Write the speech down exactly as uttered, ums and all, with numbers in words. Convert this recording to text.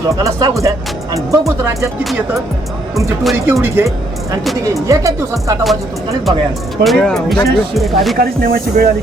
लोकांना सांगू द्या आणि बघूच राज्यात किती येतं, तुमची टोळी केवढी घे आणि किती घे. एकाच दिवसात काटा वाजवतो त्यानेच बघा यांचं. पण एक विशेष एक अधिकारीच नेमायची वेळ आली.